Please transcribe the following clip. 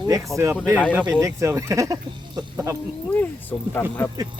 เด็กเสิร์ฟนี่มันเป็นเด็กเสิร์ฟ ส้มตำครับ